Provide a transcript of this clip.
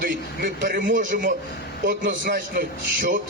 Ми переможемо однозначно, що.